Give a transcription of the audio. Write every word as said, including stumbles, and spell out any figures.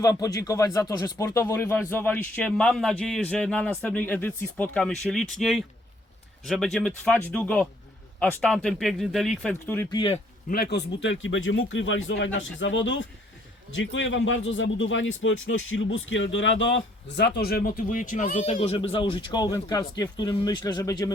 Wam podziękować za to, że sportowo rywalizowaliście. Mam nadzieję, że na następnej edycji spotkamy się liczniej, że będziemy trwać długo, aż tamten piękny delikwent, który pije mleko z butelki, będzie mógł rywalizować naszych zawodów. Dziękuję Wam bardzo za budowanie społeczności Lubuskie Eldorado, za to, że motywujecie nas do tego, żeby założyć koło wędkarskie, w którym myślę, że będziemy